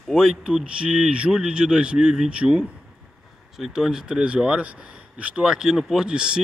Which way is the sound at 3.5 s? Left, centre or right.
Centre.